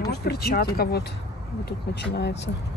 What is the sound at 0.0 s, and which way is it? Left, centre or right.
Speech, left.